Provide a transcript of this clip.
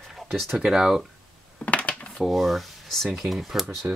Just took it out for syncing purposes.